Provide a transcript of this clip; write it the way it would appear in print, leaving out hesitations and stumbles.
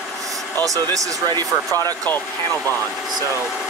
Also, this is ready for a product called Panel Bond. So